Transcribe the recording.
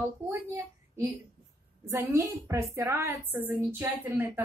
Балконе, и за ней простирается замечательный.